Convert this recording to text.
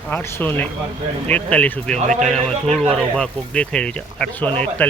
841 રૂપિયામાં વેચાણ. આમાં ધૂળવાળો ભાગ કોક દેખાઈ રહ્યો છે. 841.